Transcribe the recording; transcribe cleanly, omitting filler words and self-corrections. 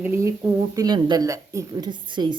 ഈ കൂട്ടിലുണ്ടല്ലോ ഈ ഒരു സൈസ്.